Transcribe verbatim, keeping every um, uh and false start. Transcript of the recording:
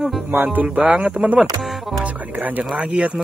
Mantul banget teman-teman. Masukkan keranjang lagi ya teman-teman.